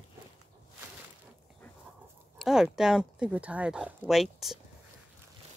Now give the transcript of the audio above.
Oh, down. I think we're tired. Wait.